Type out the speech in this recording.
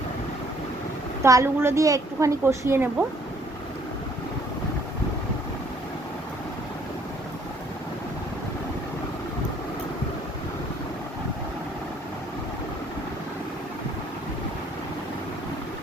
তো আলুগুলো দিয়ে একটুখানি কষিয়ে নেব।